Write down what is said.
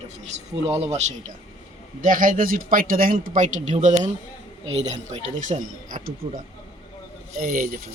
ফুল all over শাড়িটা দেখাইতেছি। পাইটটা দেখেন একটু, পাইটটা ঢেউটা দেখেন, এই দেখেন পাইটটা দেখছেন, আর টুকরোটা এই যে।